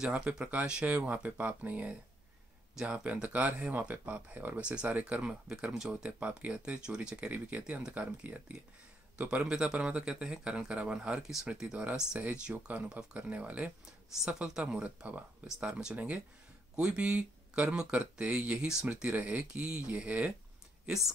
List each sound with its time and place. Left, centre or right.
0.0 s speech: centre
20.8 s speech: centre